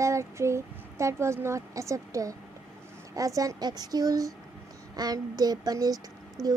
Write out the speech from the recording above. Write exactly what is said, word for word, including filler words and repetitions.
Lavatory. That was not accepted as an excuse, and they punished you.